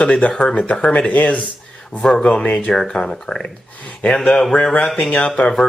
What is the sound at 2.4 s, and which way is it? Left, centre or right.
Speech, left.